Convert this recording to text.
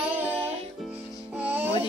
What do